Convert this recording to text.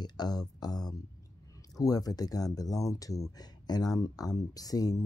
Of whoever the gun belonged to, and I'm seeing.